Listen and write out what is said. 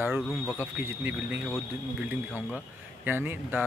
दारुल उलूम वक़्फ़ की जितनी बिल्डिंग है वो बिल्डिंग दिखाऊंगा। यानी।